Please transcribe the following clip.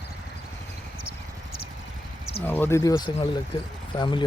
അവധി ദിവസങ്ങളിലൊക്കെ ഫാമിലി.